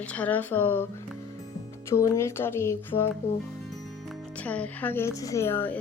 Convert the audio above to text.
자라서 좋은 일자리 구하고 잘 하게 해주세요.